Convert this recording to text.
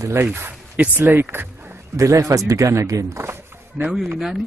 The life. It's like the life has begun again. Na huyu ni nani?